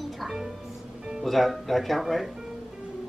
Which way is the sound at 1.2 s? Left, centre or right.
Centre.